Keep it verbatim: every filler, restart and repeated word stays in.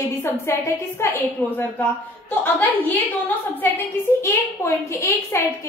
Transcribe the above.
भी सबसेट है किसका, ए क्लोजर का। तो अगर ये दोनों सबसेट है किसी एक पॉइंट के, एक सेट के।